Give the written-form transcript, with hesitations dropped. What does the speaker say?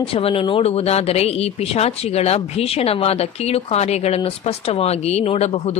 ಪ್ರಪಂಚವನ್ನು ನೋಡುವುದಾದರೆ ಈ ಪಿಶಾಚಿಗಳ ಭೀಷಣವಾದ ಕೀಳು ಕಾರ್ಯಗಳನ್ನು ಸ್ಪಷ್ಟವಾಗಿ ನೋಡಬಹುದು.